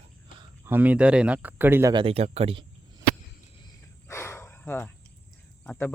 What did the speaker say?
हम इधर है ना, ककड़ी लगा दे, ककड़ी. हा, आता.